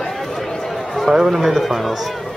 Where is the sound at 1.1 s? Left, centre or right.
Centre.